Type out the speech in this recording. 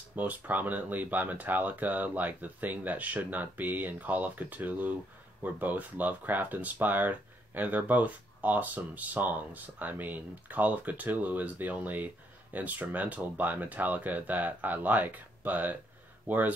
Most prominently by Metallica, like The Thing That Should Not Be and Call of Ktulu were both Lovecraft inspired, and they're both awesome songs. I mean, Call of Ktulu is the only instrumental by Metallica that I like, but whereas